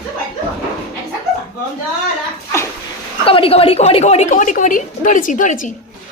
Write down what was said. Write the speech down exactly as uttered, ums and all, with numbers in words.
কবাডি কবাডি কবাডি কবাডি কবাডি কবাডি, ধরেছি ধরেছি।